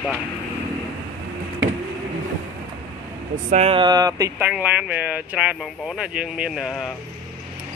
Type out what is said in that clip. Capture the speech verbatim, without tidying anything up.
បាទ ដោយសារទីតាំងឡានវាច្រើនបងប្អូនណា យើងមាន។